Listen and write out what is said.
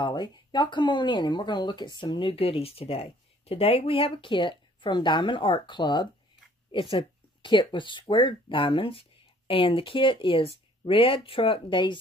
Y'all come on in and we're going to look at some new goodies today. Today we have a kit from Diamond Art Club. It's a kit with square diamonds, and the kit is Red Truck Daisy.